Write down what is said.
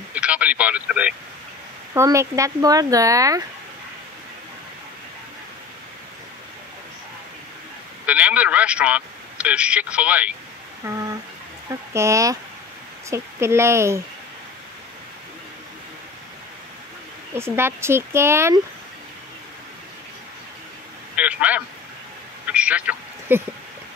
The company bought it today. Who make that burger? The name of the restaurant is Chick-fil-A. Ah, okay. Chick-fil-A. Is that chicken? Yes, ma'am. It's chicken.